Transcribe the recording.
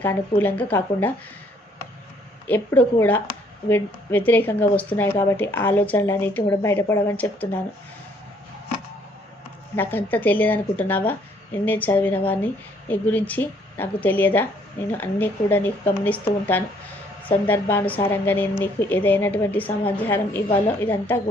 అనుకూలంగా కాకుండా ఎప్పుడు కూడా వ్యతిరేకంగా వస్తున్నాయి కాబట్టి ఆలోచనలన్నింటినీ కూడా బయటపడవని చెప్తున్నాను. నాకంతా తెలియదు అనుకుంటున్నావా? నిన్నే చదివిన వాడిని, నీ గురించి నాకు తెలియదా? నేను అన్నీ కూడా నీకు గమనిస్తూ ఉంటాను. సందర్భానుసారంగా నేను నీకు ఏదైనటువంటి సమాచారం ఇవ్వాలో ఇదంతా.